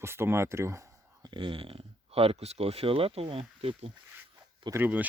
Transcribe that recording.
По 100 метрів харківського фіолетового типу. Потрібно.